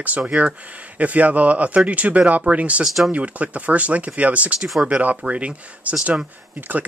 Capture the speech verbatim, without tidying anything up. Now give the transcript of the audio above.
So here, if you have a thirty-two bit operating system, you would click the first link. If you have a sixty-four bit operating system, you'd click